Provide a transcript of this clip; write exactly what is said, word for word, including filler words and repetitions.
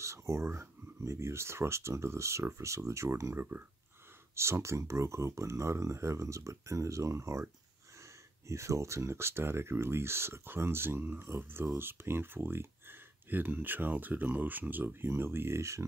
Or maybe he was thrust under the surface of the Jordan River. Something broke open, not in the heavens, but in his own heart. He felt an ecstatic release, a cleansing of those painfully hidden childhood emotions of humiliation.